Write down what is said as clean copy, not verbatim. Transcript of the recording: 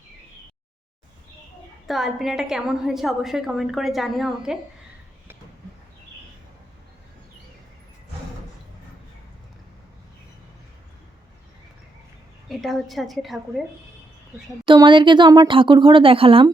তো আলপিনাটা কেমন হয়েছে অবশ্যই কমেন্ট করে জানিও আমাকে। এটা হচ্ছে আজকে ঠাকুরের প্রসাদ। তোমাদেরকে তো আমার ঠাকুর ঘরও দেখালাম।